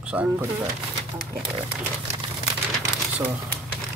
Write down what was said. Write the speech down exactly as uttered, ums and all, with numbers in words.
So I put it back. Okay. So.